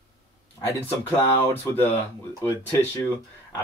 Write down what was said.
I did some clouds with tissue. I